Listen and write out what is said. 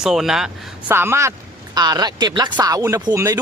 โซนนะ สามารถ เก็บรักษาอุณหภูมิได้